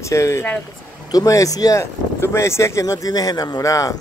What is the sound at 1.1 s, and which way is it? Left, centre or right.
Speech, left.